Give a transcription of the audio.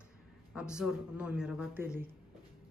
Обзор номера в отеле.